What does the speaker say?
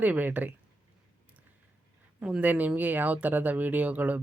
ಮರಿಬೇಡ್ರಿ. ಮುಂದೆ ನಿಮಗೆ ಯಾವ ಥರದ ವಿಡಿಯೋಗಳು.